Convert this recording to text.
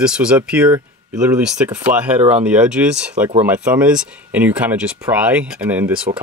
This was up here. You literally stick a flathead around the edges, like where my thumb is, and you kind of just pry, and then this will come.